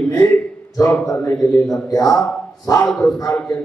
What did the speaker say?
में जॉब करने के लिए लग गया। साल 2 साल के।